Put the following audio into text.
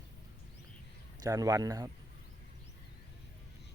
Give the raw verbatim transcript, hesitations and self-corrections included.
อาจารย์วันนะครับ